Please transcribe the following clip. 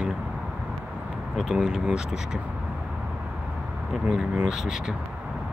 Вот мои любимые штучки. Вот мои любимые штучки.